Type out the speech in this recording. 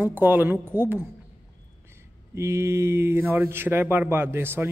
Não cola no cubo e na hora de tirar é barbado, é só